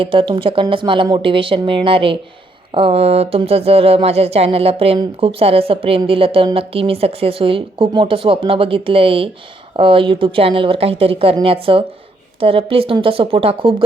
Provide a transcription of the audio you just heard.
तर तुमच्याकडनंच मला मोटिवेशन मिळणार आहे. तुमचं जर माझ्या चॅनलला प्रेम, खूप सारं असं प्रेम दिलं तर नक्की मी सक्सेस होईल. खूप मोठं स्वप्न बघितलं आहे यूट्यूब चॅनलवर काहीतरी करण्याचं, तर प्लीज तुमचा सपोर्ट हा खूप.